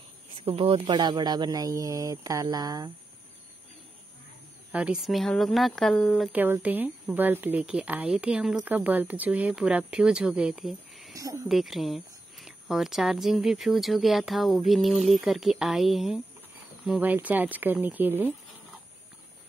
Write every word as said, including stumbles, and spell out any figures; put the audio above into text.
इसको बहुत बड़ा बड़ा बनाई है ताला। और इसमें हम लोग ना कल क्या बोलते हैं बल्ब लेके आए थे। हम लोग का बल्ब जो है पूरा फ्यूज हो गए थे, देख रहे हैं। और चार्जिंग भी फ्यूज हो गया था, वो भी न्यू लेकर के आए हैं मोबाइल चार्ज करने के लिए।